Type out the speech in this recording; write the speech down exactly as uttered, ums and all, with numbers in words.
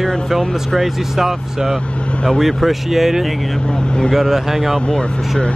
Here and film this crazy stuff, so uh, we appreciate it. Thank you, no problem. And we gotta hang out more for sure.